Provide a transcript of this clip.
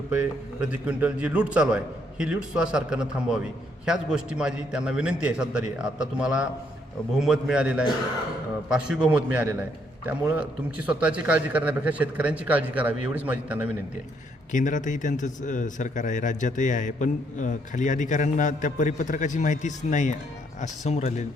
रुपये प्रति क्विंटल जी लूट चालू आहे, ही लूट सुद्धा सरकारनं थांबवावी. ह्याच गोष्टी माझी त्यांना विनंती आहे. सध्या आता तुम्हाला बहुमत मिळालेलं आहे, पाचवी बहुमत मिळालेलं आहे, त्यामुळं तुमची स्वतःची काळजी करण्यापेक्षा शेतकऱ्यांची काळजी करावी, एवढीच माझी त्यांना विनंती आहे. केंद्रातही त्यांचंच सरकार आहे, राज्यातही आहे, पण खाली अधिकाऱ्यांना त्या परिपत्रकाची माहितीच नाही आहे असं समोर आले.